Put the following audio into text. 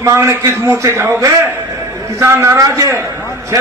मांगने किस मुंह से जाओगे? किसान नाराज है।